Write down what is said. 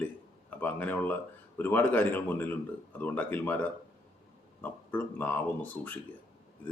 അപ്പോൾ അങ്ങനെയുള്ള ഒരുപാട് കാര്യങ്ങൾ മുന്നിലുണ്ട്. അതുകൊണ്ട് അഖിൽ മാരാർ എപ്പോഴും നാവൊന്ന് സൂക്ഷിക്കുക. ഇത്.